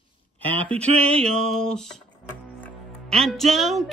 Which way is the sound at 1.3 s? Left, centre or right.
Centre.